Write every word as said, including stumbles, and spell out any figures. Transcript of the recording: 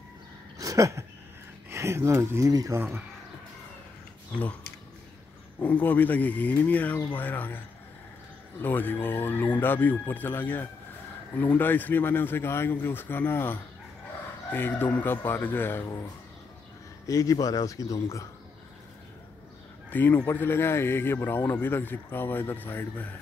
ये तो अजीब ही काम। लो, उनको अभी तक यकीन ही नहीं आया, वो बाहर आ गया। लो जी, वो लूंडा भी ऊपर चला गया। लूंडा इसलिए मैंने उसे कहा है क्योंकि उसका ना एक दुम का पर जो है वो एक ही पर है उसकी दुम का। तीन ऊपर चले गए, एक ये ब्राउन अभी तक चिपका हुआ इधर साइड पे है।